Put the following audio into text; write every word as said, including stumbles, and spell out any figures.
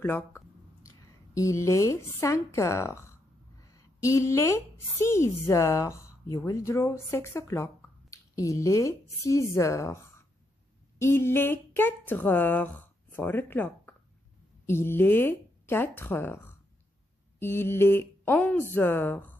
O'clock. Il est cinq heures. Il est six heures. You will draw six o'clock. Il est six heures. Il est quatre heures. Four o'clock. Il est quatre heures. Il est onze heures.